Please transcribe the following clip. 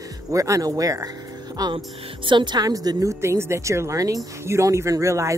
We're unaware. Sometimes the new things that you're learning, you don't even realize.